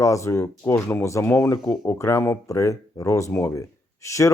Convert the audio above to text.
Вказую кожному замовнику окремо при розмові. Щиро.